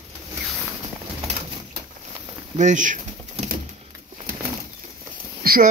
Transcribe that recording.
5. Şu.